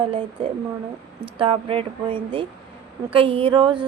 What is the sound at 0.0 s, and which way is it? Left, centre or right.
Speech, centre.